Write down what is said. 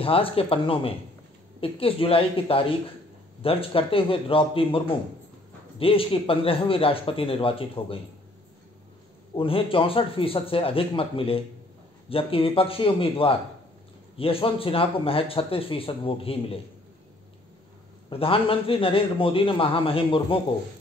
इतिहास के पन्नों में 21 जुलाई की तारीख दर्ज करते हुए द्रौपदी मुर्मू देश की 15वीं राष्ट्रपति निर्वाचित हो गई। उन्हें 64% से अधिक मत मिले, जबकि विपक्षी उम्मीदवार यशवंत सिन्हा को महज 36% वोट ही मिले। प्रधानमंत्री नरेंद्र मोदी ने महामहिम मुर्मू को।